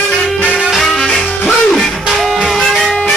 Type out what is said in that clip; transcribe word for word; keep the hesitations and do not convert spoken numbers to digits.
Hey!